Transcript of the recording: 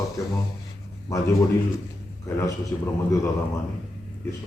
त्यामुळं माझे वडील कैलासवासी ब्रह्मदेवदादा माने हे.